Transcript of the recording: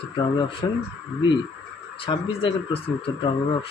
উত্তরটা হবে option B. 26 দাগের প্রশ্নের উত্তরটা হবে।